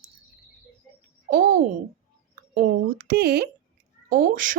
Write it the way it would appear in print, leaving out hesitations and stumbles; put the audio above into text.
ঔ, ঔতে ঔষধ।